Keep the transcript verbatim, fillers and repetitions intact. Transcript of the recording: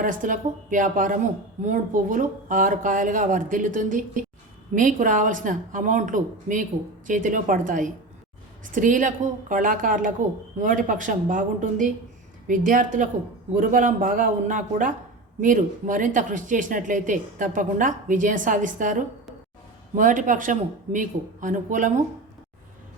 వ్యాపారస్తులకు వ్యాపారము మూడు పువ్వులు ఆరు కాయలుగా వర్ధిల్లుతుంది. మీకు రావాల్సిన అమౌంట్లు మీకు చేతిలో పడతాయి. స్త్రీలకు, కళాకారులకు మొదటి పక్షం బాగుంటుంది. విద్యార్థులకు గురుబలం బాగా ఉన్నా కూడా మీరు మరింత కృషి చేసినట్లయితే తప్పకుండా విజయం సాధిస్తారు. మొదటి పక్షము మీకు అనుకూలము.